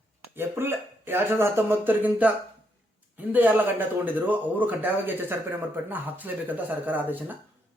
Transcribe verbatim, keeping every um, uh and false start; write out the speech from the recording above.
April ಎರಡ್ ಸಾವಿರದ ಹತ್ತೊಂಬತ್ತರಿಗಿಂತ ಹಿಂದೆ ಯಾರೆಲ್ಲ ಗಾಡಿನ ತಗೊಂಡಿದ್ರು, ಅವರು ಕಡ್ಡಾಯವಾಗಿ H S R P number ಪ್ಲೇಟ್ನ ಹಾಕಿಸಲೇಬೇಕಂತ ಸರ್ಕಾರ ಆದೇಶನ.